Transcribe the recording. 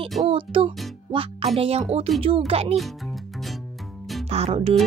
Utuh. Wah, ada yang utuh juga nih. Taruh dulu.